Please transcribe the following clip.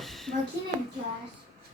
Makine büker.